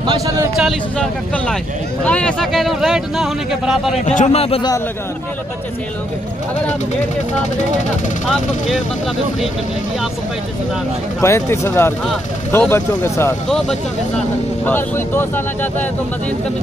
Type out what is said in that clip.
माशाल्लाह 40,000 का कल आए। मैं ऐसा कह रहा हूँ रेट ना होने के बराबर है। जुम्मा बाजार लगा अकेले बच्चे सेल होंगे। अगर आप घेर के साथ लेंगे ना, आपको घेर मतलब फ्री में मिलेगी आपको 35,000। 35,000 हाँ, दो बच्चों के साथ। दो बच्चों के साथ। अगर कोई दोस्त आना चाहता है तो मजीद कमी।